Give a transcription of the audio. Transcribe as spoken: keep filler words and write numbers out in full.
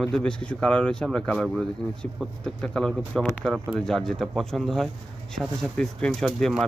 মধ্যে বেশ কিছু কালার রয়েছে, আমরা কালারগুলো দেখে নিচ্ছি। প্রত্যেকটা কালার খুব চমৎকার, আপনাদের যার যেটা পছন্দ হয় সাথে সাথে স্ক্রিনশট দিয়ে।